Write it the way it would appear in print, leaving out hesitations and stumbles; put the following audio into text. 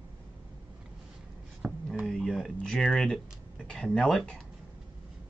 Jared Kanelic.